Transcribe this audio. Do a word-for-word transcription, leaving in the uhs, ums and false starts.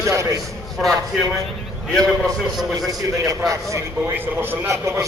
З фракціями. Я би просив, щоб засідання фракції відбулися, тому що надто важливо.